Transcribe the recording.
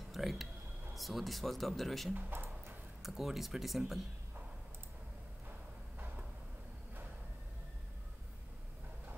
Right, so this was the observation. The code is pretty simple.